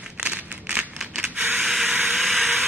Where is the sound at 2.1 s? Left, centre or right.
Centre.